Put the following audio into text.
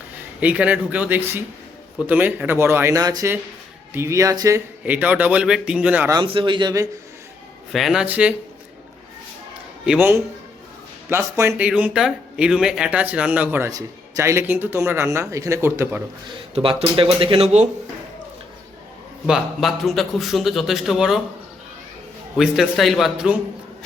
এইখানে ঢুকেও দেখছি প্রথমে একটা বড় আয়না আছে, টিভি আছে, এটাও ডাবল বেড, তিনজনে আরামসে হয়ে যাবে, ফ্যান আছে। এবং প্লাস পয়েন্ট এই রুমটার, এই রুমে অ্যাটাচ রান্নাঘর আছে, চাইলে কিন্তু তোমরা রান্না এখানে করতে পারো। তো বাথরুমটা একবার দেখে নেবো। বাহ, বাথরুমটা খুব সুন্দর, যথেষ্ট বড়, western style bathroom.